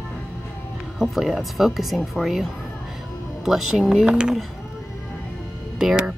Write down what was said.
Hopefully that's focusing for you. Blushing Nude, Bare.